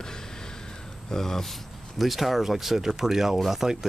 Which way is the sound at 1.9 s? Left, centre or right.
Centre.